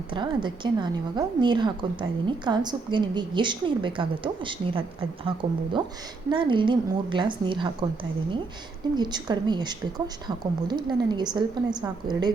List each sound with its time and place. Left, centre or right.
0.1 s a woman's voice: right
9.0 s a woman's voice: centre